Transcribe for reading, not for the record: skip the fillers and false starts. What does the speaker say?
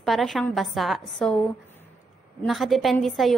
Para siyang basa. So, nakadepende sa'yo.